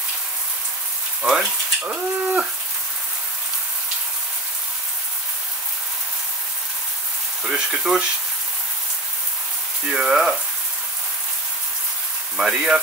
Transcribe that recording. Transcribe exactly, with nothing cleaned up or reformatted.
Und? Oh. Frisch geduscht. Ja. Maria.